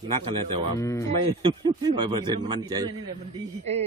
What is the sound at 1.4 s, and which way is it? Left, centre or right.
A man's voice, centre.